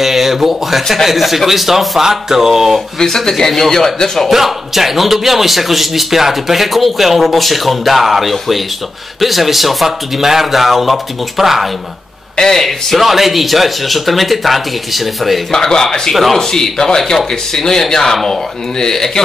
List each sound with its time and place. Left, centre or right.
0.0 s speech: centre
2.0 s a sound: centre
3.2 s speech: centre
4.3 s speech: centre
12.4 s speech: centre
13.0 s speech: centre
15.5 s speech: centre